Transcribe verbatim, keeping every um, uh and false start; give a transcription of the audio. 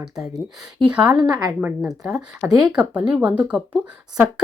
ಮಾಡ್ತಾ ಇದ್ದೀನಿ. ಈ ಹಾಲನ್ನು ಆ್ಯಡ್ ಮಾಡಿದ ನಂತರ ಅದೇ ಕಪ್ಪಲ್ಲಿ ಒಂದು ಕಪ್ಪು ಸಕ್ಕರೆ.